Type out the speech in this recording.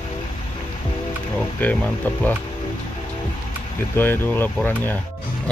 Oke, mantap lah. Gitu aja dulu laporannya.